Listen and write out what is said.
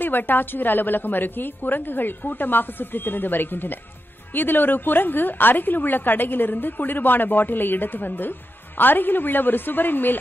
வட்டாட்சியர் அலுவலகம் அருகே குரங்குகள் கூட்டமாக சுற்றித் திரிந்து வருகின்றன. இதில் ஒரு குரங்கு அருகில் உள்ள கடையிலிருந்து குளிர்பான பாட்டிலை எடுத்து வந்து அருகில் உள்ள ஒரு சுவரின் மேல்